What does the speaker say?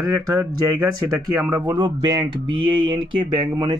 একটা জায়গা, সেটাকে আমরা বলবো bank, BANK, bank মানে।